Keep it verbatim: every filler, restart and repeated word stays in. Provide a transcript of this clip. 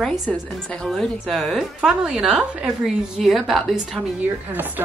Races and say hello to. So, funnily enough, every year about this time of year it kind of starts.